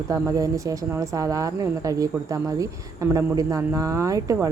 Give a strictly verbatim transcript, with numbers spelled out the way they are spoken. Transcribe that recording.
കൊടുത്താൽ മതി. അതിന് ശേഷം നമ്മൾ സാധാരണ ഒന്ന് കഴുകി കൊടുത്താൽ മതി. നമ്മുടെ മുടി നന്നായിട്ട്.